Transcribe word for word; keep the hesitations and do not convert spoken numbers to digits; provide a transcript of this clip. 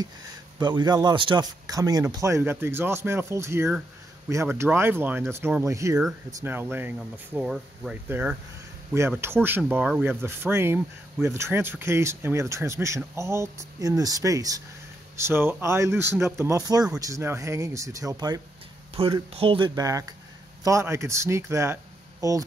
But we've got a lot of stuff coming into play. We got the exhaust manifold here. We have a drive line that's normally here. It's now laying on the floor right there. We have a torsion bar, we have the frame, we have the transfer case, and we have the transmission all in this space. So I loosened up the muffler, which is now hanging. You see the tailpipe, put it, pulled it back, thought I could sneak that old